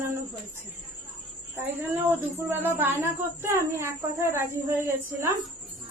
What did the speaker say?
হয়েছে। তাই জন্য ও দুপুরবেলা বায়না করতে আমি এক কথায় রাজি হয়ে গেছিলাম।